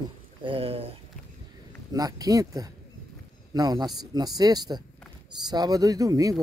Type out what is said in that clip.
Na quinta, não, na sexta, sábado e domingo.